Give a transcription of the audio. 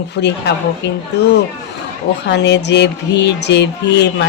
পুরি খাবো, কিন্তু ওখানে যে ভিড়, যে ভিড়।